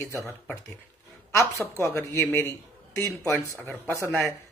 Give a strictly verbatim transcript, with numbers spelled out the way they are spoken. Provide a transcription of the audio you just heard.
की जरूरत पड़ती है। आप सबको अगर ये मेरी तीन पॉइंट्स अगर पसंद आए।